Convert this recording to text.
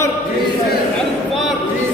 Run for.